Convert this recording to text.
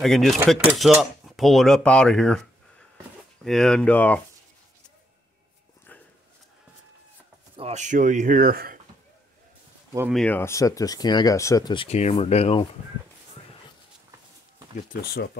I can just pick this up, pull it up out of here, and I'll show you here. Let me set this camera. I got to set this camera down. Get this up